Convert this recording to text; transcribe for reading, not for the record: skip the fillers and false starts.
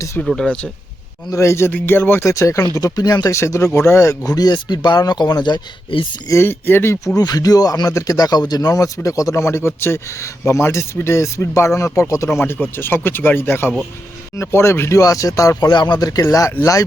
Speed রোটার আছে। বন্ধুরা, এই যে গিয়ার বক্স দেখছে, এখানে দুটো প্রিমিয়াম থাকে, সেই দুটো ঘোড়া ঘুরিয়ে স্পিড বাড়ানো কমানো যায়। এরই পুরো ভিডিও আপনাদেরকে দেখাবো যে নর্মাল স্পিডে কতটা মাটি করছে বা মাল্টি স্পিডে স্পিড বাড়ানোর পর কতটা মাটি করছে, সব কিছু গাড়ি দেখাবো। পরে ভিডিও আছে, তার ফলে আপনাদেরকে লাইভ।